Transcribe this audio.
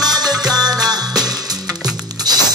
The corner.